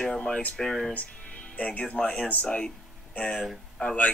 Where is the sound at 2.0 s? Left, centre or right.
Left.